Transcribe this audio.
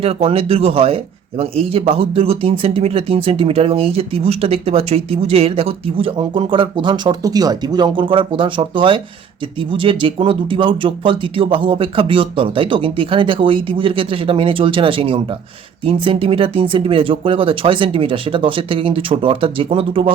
কর্ণের দৈর্ঘ্য হয় এবং এই যে বাহুর দৈর্ঘ্য 3 সেন্টিমিটার 3 সেন্টিমিটার এবং এই যে ত্রিভুজটা দেখতে পাচ্ছ, এই ত্রিভুজের দেখো ত্রিভুজ অঙ্কন করার প্রধান শর্ত কী হয়? ত্রিভুজ অঙ্কন করার প্রধান শর্ত হয় যে ত্রিভুজের যে কোনো দুটি বাহুর যোগফল তৃতীয় বাহু অপেক্ষা বৃহত্তর, তাই তো? কিন্তু এখানে দেখো এই ত্রিভুজের ক্ষেত্রে সেটা মেনে চলছে না সেই নিয়মটা। 3 সেন্টিমিটার 3 সেন্টিমিটার যোগ করলে কত? 6 সেন্টিমিটার, সেটা 10-এর থেকে কিন্তু ছোটো, অর্থাৎ যে কোনো দুটো বাহু।